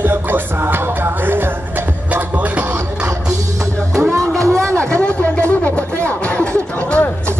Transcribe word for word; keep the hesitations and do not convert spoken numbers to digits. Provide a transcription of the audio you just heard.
Tunaangaliana kama ukiangalia umepotea.